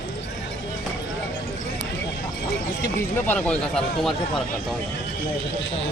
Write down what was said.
इसके बीच में फर्क होएगा साला, तुम्हारे से फर्क करता हूँ.